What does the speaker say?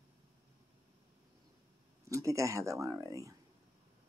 I think I have that one already.